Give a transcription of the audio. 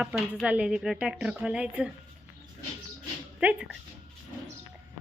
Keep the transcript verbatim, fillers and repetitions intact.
आपण चाललंय तिकडं ट्रॅक्टर खोलायचं, जायचं का?